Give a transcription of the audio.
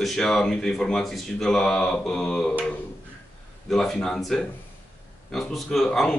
Să-și ia anumite informații și de la finanțe. Mi-am spus că am un